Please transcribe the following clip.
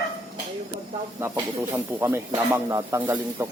Napag-utusan po kami lamang na tanggalin ito.